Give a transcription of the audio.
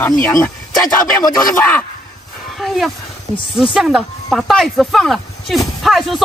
娘啊，在这边我就是发。哎呀，你识相的，把袋子放了，去派出所。